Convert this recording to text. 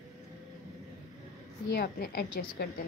ये आपने एडजस्ट कर देना।